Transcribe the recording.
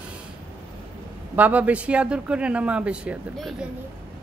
বাবা বেশি আদর করে না মা বেশি আদর করে? দুইজনই।